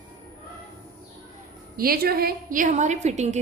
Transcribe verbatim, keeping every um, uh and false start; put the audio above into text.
ये जो है ये हमारी फिटिंग की।